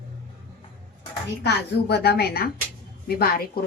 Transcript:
हे काजू बदाम आहे ना, मी बारीक करून.